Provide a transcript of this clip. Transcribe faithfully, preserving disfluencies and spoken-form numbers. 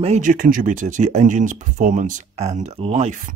Major contributor to the engine's performance and life.